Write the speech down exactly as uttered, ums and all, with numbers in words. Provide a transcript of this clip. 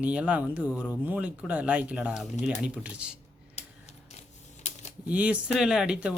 நீ எல்லாம் வந்து ஒரு மூளைக்கு கூட லாய்க்கலடா அப்படின்னு சொல்லி அனுப்பிவிட்டுருச்சு. இஸ்ரேலை அடித்த.